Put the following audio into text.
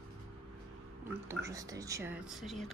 Он тоже встречается редко.